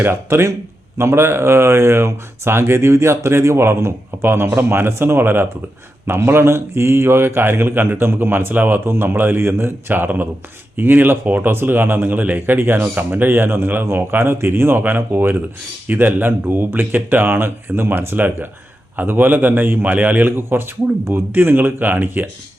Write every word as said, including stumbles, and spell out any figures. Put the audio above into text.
അത്രയും നമ്മുടെ ഏഹ്, സാങ്കേതികവിദ്യ അത്രയധികം വളർന്നു. അപ്പോൾ നമ്മുടെ മനസ്സാണ് വളരാത്തത്. നമ്മളാണ് ഈ വക കാര്യങ്ങൾ കണ്ടിട്ട് നമുക്ക് മനസ്സിലാവാത്തതും നമ്മളതിൽ ചെന്ന് ചാടണതും. ഇങ്ങനെയുള്ള ഫോട്ടോസിൽ കാണാൻ നിങ്ങൾ ലൈക്ക് അടിക്കാനോ കമൻറ്റ് ചെയ്യാനോ നിങ്ങളത് നോക്കാനോ തിരിഞ്ഞു നോക്കാനോ പോകരുത്. ഇതെല്ലാം ഡ്യൂപ്ലിക്കേറ്റാണ് എന്ന് മനസ്സിലാക്കുക. അതുപോലെ തന്നെ ഈ മലയാളികൾക്ക് കുറച്ചും കൂടി ബുദ്ധി നിങ്ങൾ കാണിക്കുക.